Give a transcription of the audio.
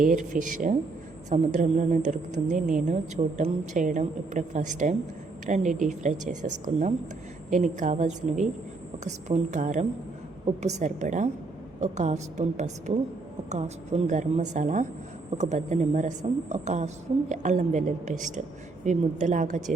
Rare fish సముద్రంలోనే దొరుకుతుంది. నేను చూడటం చేయడం ఇప్పుడే ఫస్ట్ టైం. రండి డీప్ ఫ్రై చేసేసుకుందాం. దీనికి కావాల్సినవి ఒక స్పూన్ కారం, ఉప్పు సరిపడా, ఒక హాఫ్ స్పూన్ పసుపు, ఒక హాఫ్ స్పూన్ గరం మసాలా, ఒక బద్ద నిమ్మరసం, ఒక హాఫ్ స్పూన్ అల్లం వెల్లుల్లి పేస్ట్. ఇవి ముద్దలాగా.